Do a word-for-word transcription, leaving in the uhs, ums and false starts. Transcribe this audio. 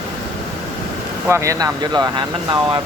ว่าเห็นน้ำหยุดแล้วอาหารมันเน่าครับ